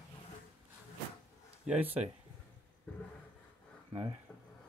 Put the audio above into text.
E é isso aí, né?